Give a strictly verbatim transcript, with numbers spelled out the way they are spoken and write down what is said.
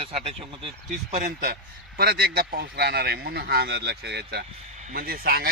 अठ्ठावीस, एकोणतीस, तीस पर्यंत परत एकदा पाऊस राहणार आहे, म्हणून हा अंदाज लक्षात घ्यायचा. म्हणजे सांगायचं.